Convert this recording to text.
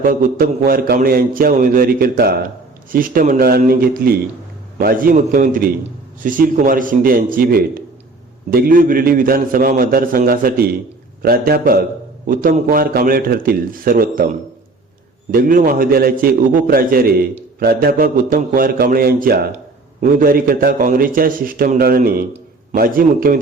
उत्तमकुमार कांबळे यांच्या उमेदवारीकरिता शिष्टमंडळाने घेतली माजी मुख्यमंत्री सुशीलकुमार शिंदे यांची भेट. देगलूर बिरोली विधानसभा मतदारसंघासाठी प्राध्यापक उत्तमकुमार कांबळे ठरतील सर्वोत्तम. देगलूर महाविद्यालयाचे उपप्राचार्य प्राध्यापक उत्तमकुमार कांबळे यांच्या उमेदवारीकरता काँग्रेसच्या शिष्टमंडळाने माजी मुख्यमंत्री.